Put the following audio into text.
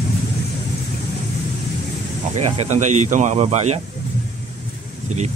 Okay, akitan tayo dito mga kababayan. Silipin.